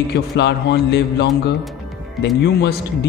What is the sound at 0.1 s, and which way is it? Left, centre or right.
A man's voice, left.